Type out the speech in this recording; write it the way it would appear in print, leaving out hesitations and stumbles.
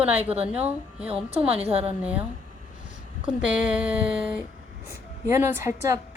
아이거든요. 얘 엄청 많이 자랐네요. 근데 얘는 살짝.